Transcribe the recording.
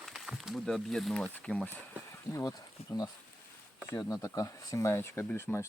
Буде об'єднувати з кимось. І от тут у нас ще одна така сімеєчка, більш-менш.